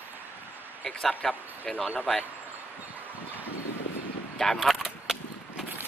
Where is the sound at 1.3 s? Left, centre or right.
Left.